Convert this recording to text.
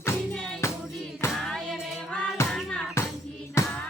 ઉડી જાય રે વાલાના પંખીડા.